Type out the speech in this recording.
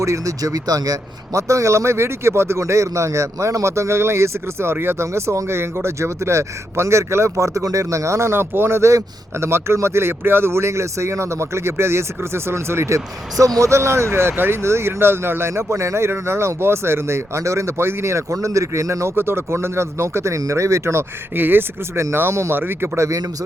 இருந்து ஜெபித்தாங்க. மற்றவங்க எல்லாமே வேடிக்கை பார்த்து கொண்டே இருந்தாங்க. ஏன்னா மற்றவங்களுக்கெல்லாம் இயேசு கிறிஸ்து அறியாதவங்க. ஸோ அவங்க என் கூட ஜெபத்தில் பங்கேற்கலை, பார்த்து கொண்டே இருந்தாங்க. ஆனால் நான் போனது அந்த மக்கள் மத்தியில் எப்படியாவது ஊழியங்களை செய்யணும், அந்த மக்களுக்கு எப்படியாவது இயேசு கிறிஸ்து சொல்லணும்னு சொல்லிட்டு. ஸோ முதல் நாள் கழிந்தது. இரண்டாவது நாள் நான் என்ன பண்ணேன்னா, இரண்டு நாள் நான் உபவாசம் இருந்தேன். ஆண்டவரே, இந்த பகுதியை என்னை கொண்டு வந்திருக்கிறேன், என்ன நோக்கத்தோட கொண்டு வந்து அந்த நோக்கத்தை நீ நிறைவேற்றணும், நீங்கள் இயேசு கிறிஸ்துடைய நாமம் அறிவிக்கப்பட வேண்டும்.